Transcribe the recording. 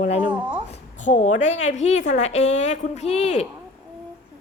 อะไรลูกโขได้ไงพี่สระเอ คุณพี่